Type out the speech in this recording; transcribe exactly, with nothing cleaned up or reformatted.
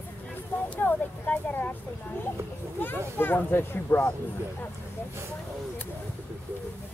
No, like the guys that are actually mine. The ones that you brought me.